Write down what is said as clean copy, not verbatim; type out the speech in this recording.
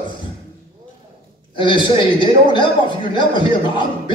And they say they don't ever, you never hear, I've